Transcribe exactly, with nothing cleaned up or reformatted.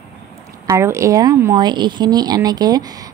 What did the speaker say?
আৰু এয়া মই এইখিনি এনেকৈ।